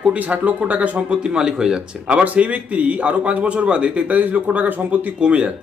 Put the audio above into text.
কোটি 60 লক্ষ টাকা সম্পত্তির মালিক হয়ে যাচ্ছে। আবার সেই ব্যক্তি আরো 5 বছর বাদে 43 লক্ষ টাকা সম্পত্তি কমে যাচ্ছে।